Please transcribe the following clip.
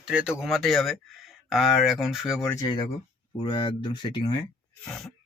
রাত্রে তো ঘুমাতেই হবে। আর এখন শুয়ে পড়েছি, এই দেখো পুরো একদম সেটিং হয়ে।